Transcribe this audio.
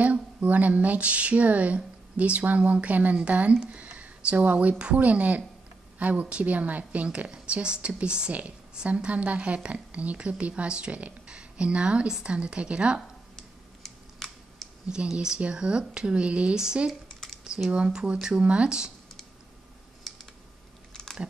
We want to make sure this one won't come undone. So while we're pulling it, I will keep it on my finger just to be safe. Sometimes that happens and you could be frustrated. And now it's time to take it out. You can use your hook to release it so you won't pull too much. But